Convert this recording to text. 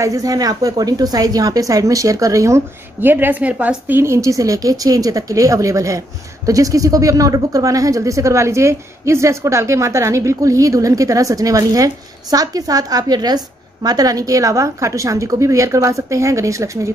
Sizes हैं मैं आपको according to size यहाँ पे साइड में शेयर कर रही हूँ। ये ड्रेस मेरे पास 3 इंची से लेके 6 इंची तक के लिए अवेलेबल है। तो जिस किसी को भी अपना ऑर्डर बुक करवाना है जल्दी से करवा लीजिए। इस ड्रेस को डाल के माता रानी बिल्कुल ही दुल्हन की तरह सजने वाली है। साथ के साथ आप ये ड्रेस माता रानी के अलावा खाटू श्याम जी को भी वेयर करवा सकते हैं, गणेश लक्ष्मी जी।